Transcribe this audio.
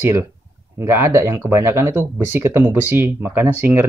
Nggak ada, yang kebanyakan itu besi ketemu besi. Makanya Singer.